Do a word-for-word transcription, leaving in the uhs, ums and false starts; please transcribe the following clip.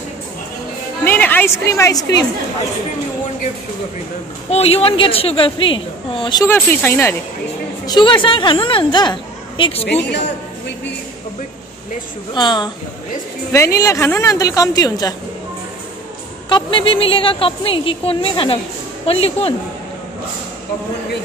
नहीं नहीं, ice cream ice cream. Ice cream you won't get sugar free, ma'am. Oh, you won't get sugar free? Sugar free छैन अरे। सुगरसँग खानु न अन्त एक scoop. Vanilla will be a bit less sugar. Uh, vanilla खानु न अन्त, कम्ती हुन्छ। कप में भी मिलेगा? कप में कि कोन में खाना? Only cone. Cup one will.